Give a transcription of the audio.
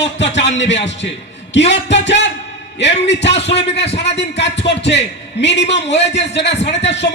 অত্যাচার নেমে আসছে। কি অত্যাচার? এমনি চা শ্রমিকরা সারাদিন কাজ করছে, মিনিমাম ওয়েজেস যেটা 450।